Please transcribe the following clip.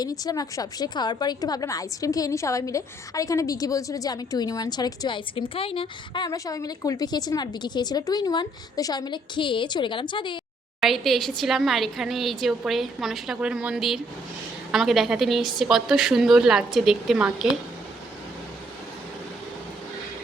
নিচ্ছিলাম আর সবশেষে খাওয়ার পর একটু ভাবলাম আইসক্রিম খেয়ে নিই সবাই মিলে। আর এখানে বিকি বলছিল যে আমি 2 in 1 ছাড়া কিছু আইসক্রিম খাই না। আর আমরা সবাই মিলে কুলপি খেয়েছিলাম আর বিকি খেয়েছিল 2 in 1। তো সবাই মিলে খেয়ে চলে গেলাম ছাদে। বাড়িতে এসেছিলাম আর এখানে এই যে ওপরে মনসা ঠাকুরের মন্দির আমাকে দেখাতে নিয়ে এসেছে, কত সুন্দর লাগছে দেখতে মাকে।